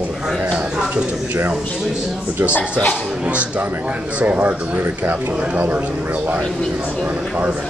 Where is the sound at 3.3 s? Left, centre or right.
Right.